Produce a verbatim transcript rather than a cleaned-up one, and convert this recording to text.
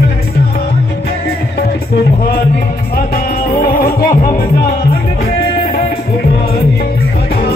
तुम्हारी अदाओं को हम जानते हैं, तुम्हारी।